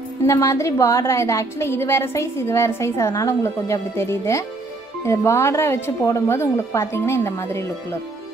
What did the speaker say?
இந்த மாதிரி பார்டராக இது ஆக்சுவலாக இது வேறு சைஸ், இது வேறு சைஸ், அதனால் உங்களுக்கு கொஞ்சம் அப்படி தெரியுது. இது பார்டராக வச்சு போடும்போது உங்களுக்கு பார்த்தீங்கன்னா இந்த மாதிரி லுக்கில் இருக்கும்.